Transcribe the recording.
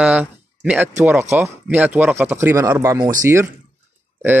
100 ورقة، 100 ورقة تقريبا 4 مواسير.